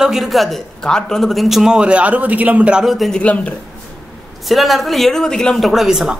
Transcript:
அளவுக்கு இருக்காது. காற்று வந்து பார்த்திங்கன்னா சும்மா ஒரு 60 கிலோமீட்டர், 65 கிலோமீட்டர், சில நேரத்தில் 70 கிலோமீட்டர் கூட வீசலாம்.